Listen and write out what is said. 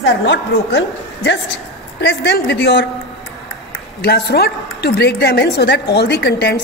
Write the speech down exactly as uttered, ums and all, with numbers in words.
Are not broken. Just press them with your glass rod to break them in so that all the contents.